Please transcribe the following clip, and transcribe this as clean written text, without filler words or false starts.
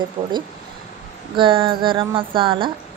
പൊടി, ഗരം മസാല.